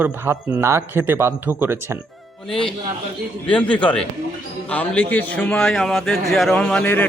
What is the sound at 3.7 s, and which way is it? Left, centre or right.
A man's voice, centre.